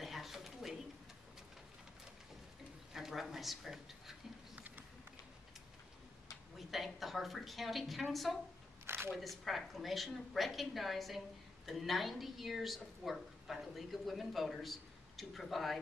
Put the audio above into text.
Behalf of the League, I brought my script. We thank the Harford County Council for this proclamation recognizing the 90 years of work by the League of Women Voters to provide